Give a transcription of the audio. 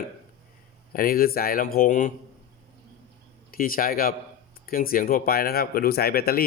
อันนี้คือสายลำโพง ที่ใช้กับเครื่องเสียงทั่วไปนะครับ ก็ดูสายแบตเตอรี่